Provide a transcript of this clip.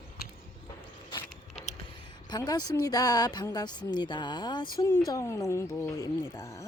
반갑습니다. 반갑습니다. 순정농부입니다.